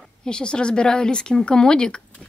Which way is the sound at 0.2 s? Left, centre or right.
Left.